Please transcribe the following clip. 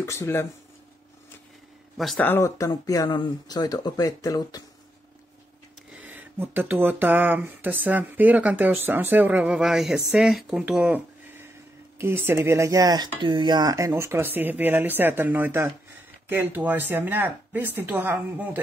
Syksyllä vasta aloittanut pianon soito-opettelut. Mutta tässä piirakan teossa on seuraava vaihe se, kun tuo kiisseli vielä jäähtyy ja en uskalla siihen vielä lisätä noita keltuaisia. Minä pistin tuohon muuten.